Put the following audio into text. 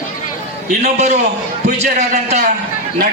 ಇನ್ನೊಬ್ಬರು ಪೂಜ್ಯರಾದಂಥ.